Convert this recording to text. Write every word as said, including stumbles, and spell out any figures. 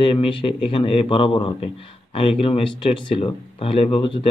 মিশে এখানে এ বরাবর হবে। আগে কীরকম স্ট্রেট ছিল, তাহলে এভাবে যদি।